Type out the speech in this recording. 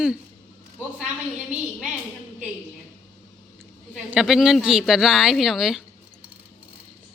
63 อายุยังมีอีกแม่นี่คันเก่งเนี่ย จะเป็นเงินกีบก็หลายพี่น้องเอ้ย